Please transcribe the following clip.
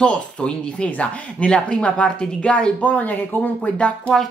Tosto in difesa nella prima parte di gara, il Bologna che comunque dà qualche